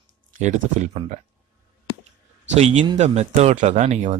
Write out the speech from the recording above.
எடுத்து ஃபில் பண்ணுறேன். ஸோ இந்த மெத்தடில் தான் நீங்கள் வந்து.